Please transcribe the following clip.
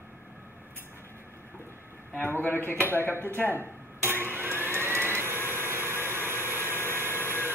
And we're going to kick it back up to 10.